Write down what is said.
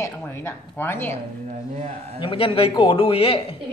Không phải nặng, quá nhẹ. Nhưng bệnh nhân gây cổ đùi ấy.